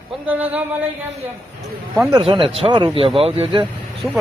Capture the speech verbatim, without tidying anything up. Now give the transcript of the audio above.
પંદરસો ને છ રૂપિયા ભાવ થયો છે. સુપર.